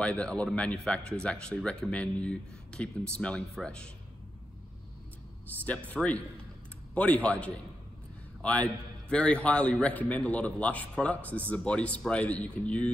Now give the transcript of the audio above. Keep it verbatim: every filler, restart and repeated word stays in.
Way that a lot of manufacturers actually recommend you keep them smelling fresh. Step three, body hygiene. I very highly recommend a lot of Lush products. This is a body spray that you can use.